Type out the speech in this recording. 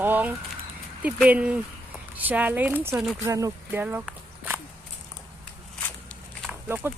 อง ที่เป็น challenge สนุกสนุกเดี๋ยวเราก็